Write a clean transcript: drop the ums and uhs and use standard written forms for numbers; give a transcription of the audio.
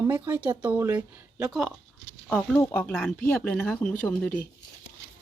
ไม่ค่อยจะโตเลย แล้วก็ ออกลูกออกหลานเพียบเลยนะคะ คุณผู้ชมดูดิ